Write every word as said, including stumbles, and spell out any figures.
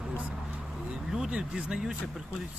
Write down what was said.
Люди дізнаються, приходять.